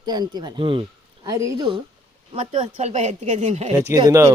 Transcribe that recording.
ಅಂತೀವಲ್ಲ, ಆದ್ರೆ ಇದು ಮತ್ತು ಸ್ವಲ್ಪ ಹೆಚ್ಚಿಗೆ ದಿನ. ಹೆಚ್ಚಿಗೆ ದಿನ.